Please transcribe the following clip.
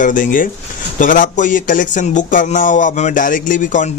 कर देंगे। तो अगर आपको ये कलेक्शन बुक करना हो, आप हमें डायरेक्टली भी कॉन्टेक्ट।